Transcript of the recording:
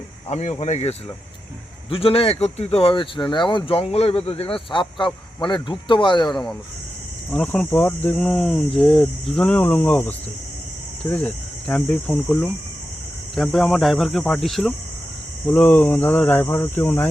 আমি ওখানে গিয়েছিলাম, দুজনে একত্রিতভাবে ছিলেন এমন জঙ্গলের ভেতর যেখানে সাপ কাপ মানে ঢুকতে পাওয়া যাবে না মানুষ। অনেকক্ষণ পর দেখলাম যে দুজনেই উলঙ্গ অবস্থায়, ঠিক আছে। ক্যাম্পে ফোন করলাম, ক্যাম্পে আমার ড্রাইভারকে পাঠিয়েছিল, বললো দাদা ড্রাইভার কেউ নাই।